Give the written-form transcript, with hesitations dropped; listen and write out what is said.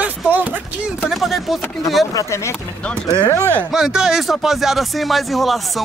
Gastou aqui, não precisa nem pagar imposto aqui em dinheiro. Dá pra comprar até Mac, McDonald's? É, ué. Mano, então é isso, rapaziada. Sem mais enrolação.